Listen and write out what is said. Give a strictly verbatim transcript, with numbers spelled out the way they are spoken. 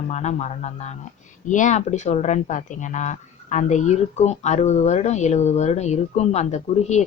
மரணம் தாங்க. ஏன் அப்படி சொல்கிறேன்னு பார்த்தீங்கன்னா, அந்த இருக்கும் அறுபது வருடம் எழுபது வருடம் இருக்கும் அந்த குறுகிய.